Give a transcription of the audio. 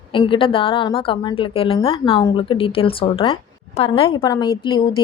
எங்ககிட்ட தாராளமாக கமெண்ட்டில் கேளுங்க, நான் உங்களுக்கு டீட்டெயில்ஸ் சொல்கிறேன். பாருங்கள், இப்போ நம்ம இட்லி ஊற்றி.